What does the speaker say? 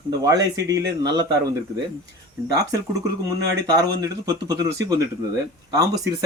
இந்த வாழை செடியில நல்ல தார் வந்திருக்குது. டாக்ஸல் கொடுக்கறதுக்கு முன்னாடி தார் வந்துட்டு 10-11 வருஷம் வந்துட்டு இருந்தது. காம்பு சிறுசா.